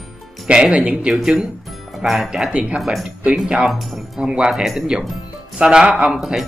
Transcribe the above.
Kể về những triệu chứng và trả tiền khám bệnh trực tuyến cho ông thông qua thẻ tín dụng. Sau đó ông có thể.